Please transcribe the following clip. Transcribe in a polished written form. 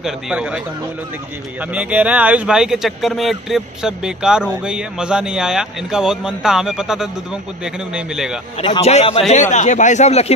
कर दिया। तो हम लोग हम ये कह रहे हैं आयुष भाई के चक्कर में ये ट्रिप सब बेकार हो गई है, मजा नहीं आया। इनका बहुत मन था, हमें पता था दुधवम कुछ देखने को नहीं मिलेगा। जय भाई साहब लकी।